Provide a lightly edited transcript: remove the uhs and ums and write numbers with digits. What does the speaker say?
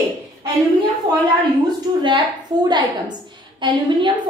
Aluminium foil are used to wrap food items. Aluminium